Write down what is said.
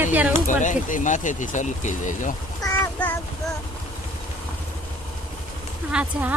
અત્યારે ઉપર ભરાય ને તે માથેથી સલકી જાય જો. આ છે.